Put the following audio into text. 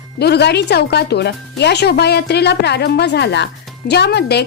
दुर्गाडी चौकातून या शोभायात्रेला प्रारंभ झाला, ज्यामध्ये.